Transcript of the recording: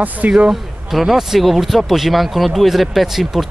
Pronostico? Pronostico, purtroppo ci mancano 2 o 3 pezzi importanti.